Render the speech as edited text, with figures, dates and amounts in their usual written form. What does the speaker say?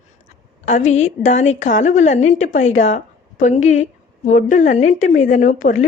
అవి దాని కాలువలన్నింటిపైగా పొంగి ఒడ్డులన్నింటి మీదను పొర్లి.